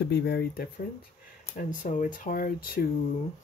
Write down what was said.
To be very different. And so it's hard to